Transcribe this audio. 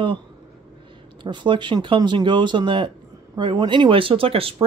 The reflection comes and goes on that right one. Anyway, so it's like a spring.